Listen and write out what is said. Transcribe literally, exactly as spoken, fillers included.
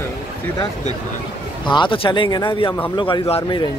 सीधा से देखना है। हाँ तो चलेंगे ना अभी, हम हम लोग हरिद्वार में ही रहेंगे।